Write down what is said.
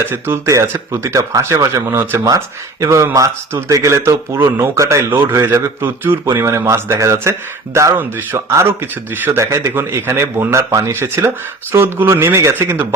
আছে, তুলতে আছে, প্রতিটা ফাঁসে ফাঁসে মনে হচ্ছে মাছ। এভাবে মাছ তুলতে গেলে তো পুরো নৌকাটাই লোড হয়ে যাবে, প্রচুর পরিমাণে মাছ দেখা যাচ্ছে। দারুণ দৃশ্য। আরো কিছু দৃশ্য দেখায়, দেখুন এখানে বন্যার পানি এসেছিল, স্রোতগুলো নেমে গেছে, কিন্তু।